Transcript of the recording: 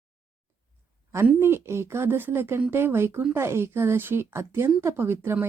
అన్ని ఏకాదశుల కంటే వైకుంఠ ఏకాదశి అత్యంత పవిత్రమైన.